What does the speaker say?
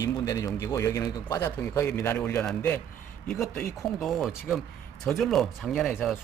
2인분 되는 용기고, 여기는 그 과자통이 거의 미나리 올려놨는데, 이것도 이 콩도 지금 저절로 작년에 제가.